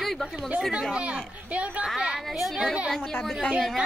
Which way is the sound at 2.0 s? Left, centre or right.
Centre.